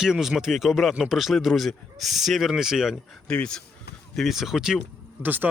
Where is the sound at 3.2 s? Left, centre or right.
Centre.